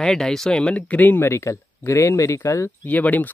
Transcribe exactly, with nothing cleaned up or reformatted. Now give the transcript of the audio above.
है ढाई सौ M L green miracle. Green miracle ये बड़ी।